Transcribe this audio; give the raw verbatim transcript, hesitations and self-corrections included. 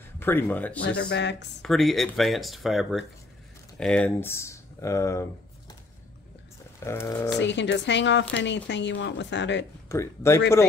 Pretty much. Leatherbacks. Pretty advanced fabric. And um, uh, so you can just hang off anything you want without it. Pretty, they put a